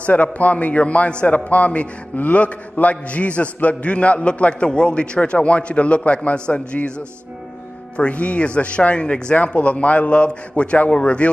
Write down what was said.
Set upon me, your mind set upon me. Look like Jesus looked. Do not look like the worldly church. I want you to look like my son Jesus. For he is a shining example of my love, which I will reveal.